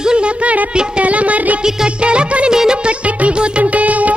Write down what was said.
గుండె కాడ పిట్టల మర్రికి కట్టెల పని నేను కట్టెక్కి పోతుంటే.